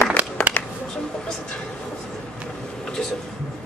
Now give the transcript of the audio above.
Możemy po prostu. Gdzie są?